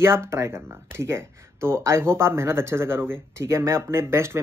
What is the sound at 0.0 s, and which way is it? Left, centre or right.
Speech, right.